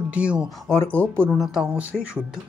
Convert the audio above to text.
और अपूर्णताओं से शुद्ध।